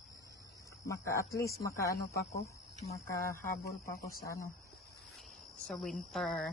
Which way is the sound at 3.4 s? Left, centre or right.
Left.